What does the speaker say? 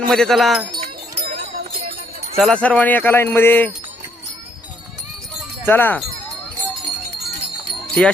मध्ये चला, चला सर्वांनी एका लाईन मध्ये चला. या.